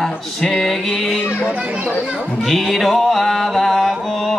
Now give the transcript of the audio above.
Segi, giroa dago.